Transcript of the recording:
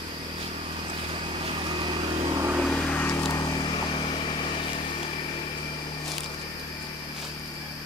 (no speech)